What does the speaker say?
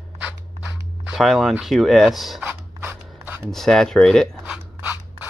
Tylon QS and saturate it.